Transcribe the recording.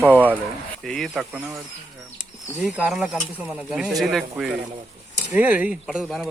పోవాలి. వెయ్యి తక్కువనే పడుతుంది. ఇది కారంలో కనిపిస్తుంది మనకు కానీ. మిర్చీలు ఎక్కువ వెయ్యి. వెయ్యి, వెయ్యి, పడుతుంది బాగానే.